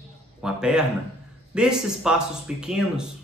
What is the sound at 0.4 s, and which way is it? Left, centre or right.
A man's voice, centre.